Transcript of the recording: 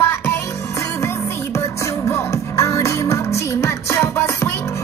A to the Z, but you won't. 어림없지 맞춰봐 sweet.